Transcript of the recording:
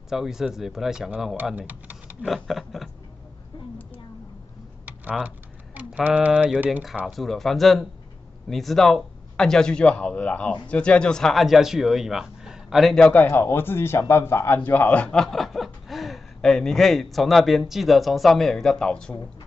照预设值也不太想要让我按呢。啊，它有点卡住了，反正你知道按下去就好了啦，哈，就这样就差按下去而已嘛。啊，你了解哈，我自己想办法按就好了。哎，你可以从那边记得从上面有一个叫导出。